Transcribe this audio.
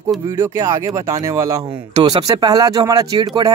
आपको वीडियो के आगे बताने वाला हूँ। तो सबसे पहला जो हमारा चीट कोड है।